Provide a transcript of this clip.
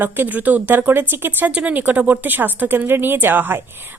বালককে দ্রুত উদ্ধার করে চিকিৎসার জন্য নিকটবর্তী স্বাস্থ্যকেন্দ্রে নিয়ে যাওয়া হয়।